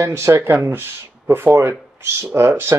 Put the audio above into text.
10 seconds before it